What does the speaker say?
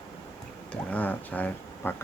แต่ถ้าใช้ปาก